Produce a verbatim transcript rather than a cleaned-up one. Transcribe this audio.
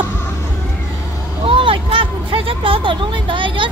Oh my god, cũng chơi chấp lỡ tổ trong lên tới.